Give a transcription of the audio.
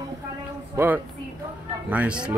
But nice.